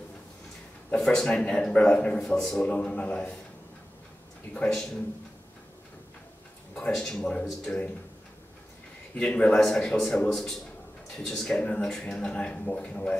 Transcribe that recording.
The first night in Edinburgh, I've never felt so alone in my life. You questioned what I was doing. You didn't realise how close I was to just getting on the train that night and walking away.